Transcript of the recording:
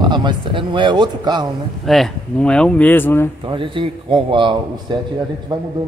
Ah, mas não é outro carro, né? É, não é o mesmo, né? Então a gente, com o 7, a gente vai mudando.